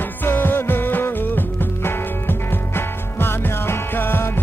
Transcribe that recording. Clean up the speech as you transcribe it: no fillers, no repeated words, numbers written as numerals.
Solo. Mommy, I'm coming.